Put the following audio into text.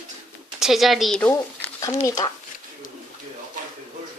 제자리로 갑니다.